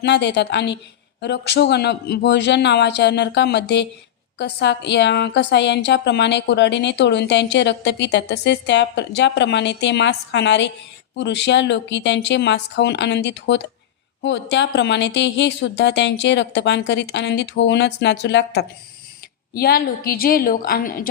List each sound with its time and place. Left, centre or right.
0.0 s a woman's voice: left